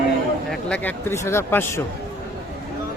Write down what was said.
1,31,500।